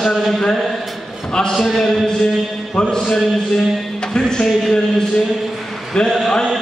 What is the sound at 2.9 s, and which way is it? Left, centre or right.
Speech, left.